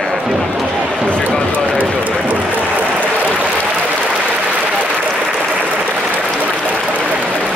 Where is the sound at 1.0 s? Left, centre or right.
Left.